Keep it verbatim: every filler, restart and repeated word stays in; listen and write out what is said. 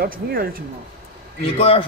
要冲一下就行了。你搞点。